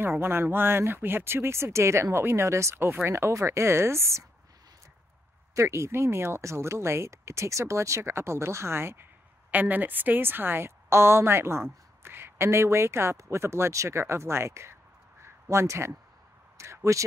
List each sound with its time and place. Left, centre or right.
0.0 s a woman's voice: right
5.5 s a woman's voice: right
9.5 s a woman's voice: right
16.5 s a sound: right